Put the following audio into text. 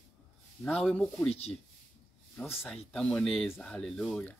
Nawe mukurikire. Rusi ahitamo neza. Haleluya.